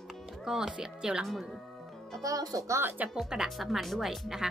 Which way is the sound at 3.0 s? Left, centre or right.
Right.